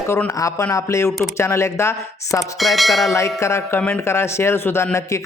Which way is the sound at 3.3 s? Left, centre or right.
Left.